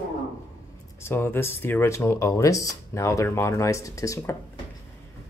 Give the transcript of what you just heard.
So this is the original Otis. Now they're modernized to ThyssenKrupp.